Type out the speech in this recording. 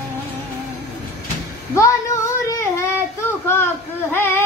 वो नूर है तू खाक है।